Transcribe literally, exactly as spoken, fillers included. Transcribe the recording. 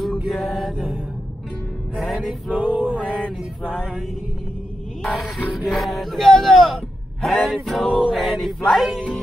Together, any flow, any fly. Together, Together. Any flow, any fly.